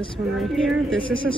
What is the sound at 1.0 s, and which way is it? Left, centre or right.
Speech, centre.